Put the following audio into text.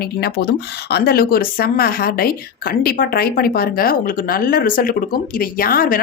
பண்ணிக்கிட்டீங்கன்னா போதும். அந்த அளவுக்கு ஒரு செம்ம ஹேர் டை. கண்டிப்பாக ட்ரை பண்ணி பாருங்கள், உங்களுக்கு நல்ல ரிசல்ட் கொடுக்கும். இதை யார் வேணாலும்.